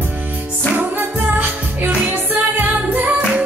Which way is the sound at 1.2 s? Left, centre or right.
Right.